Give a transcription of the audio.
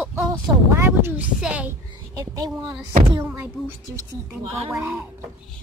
Also, why would you say if they want to steal my booster seat, then go ahead?